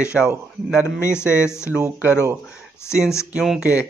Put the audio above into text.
आओ, नरमी से सलूक करो। सिंस क्योंकि।